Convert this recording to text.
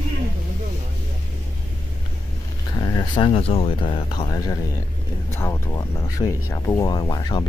看这三个座位的躺在这里差不多能睡一下，不过晚上。